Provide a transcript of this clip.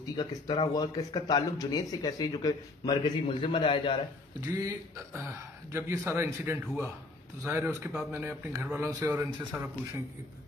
का किस तरह हुआ और इसका ताल्लुक जुनैद से कैसे, जो कि मरकजी मुलजिम बनाया जा रहा है? जी, जब ये सारा इंसिडेंट हुआ तो जाहिर है उसके बाद मैंने अपने घर वालों से और इनसे सारा पूछने की।